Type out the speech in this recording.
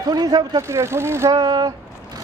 손인사 부탁드려요. 손인사.